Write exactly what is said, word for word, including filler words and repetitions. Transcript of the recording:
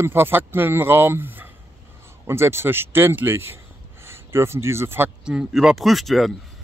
Ein paar Fakten in den Raum und selbstverständlich dürfen diese Fakten überprüft werden.